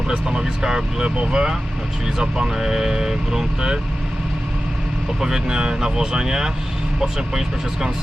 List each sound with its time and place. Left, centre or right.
0.1 s speech: centre
5.2 s speech: centre